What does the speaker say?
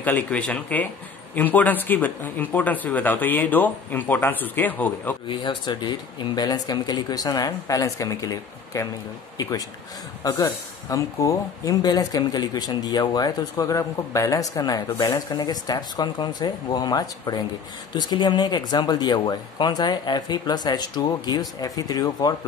Equation के importance भी बताओ, तो ये दो इम्पोर्टेंस उसके हो गए। We have studied imbalance chemical equation and balance chemical equation. अगर हमको imbalance chemical equation दिया हुआ है तो उसको अगर हमको बैलेंस करना है तो बैलेंस करने के स्टेप्स कौन कौन से वो हम आज पढ़ेंगे। तो इसके लिए हमने एक एग्जांपल दिया हुआ है, कौन सा है, Fe plus H2O gives Fe3O4।